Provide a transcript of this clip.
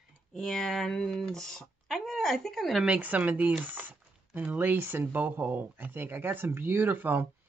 And I think I'm gonna make some of these in lace and boho. I think I got some beautiful.